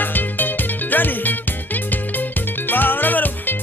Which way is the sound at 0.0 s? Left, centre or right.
Left.